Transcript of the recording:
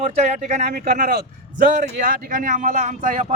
मोर्चा या ठिकाणी आम्ही करणार आहोत. जर या ठिकाणी आम्हाला आमचा एफ.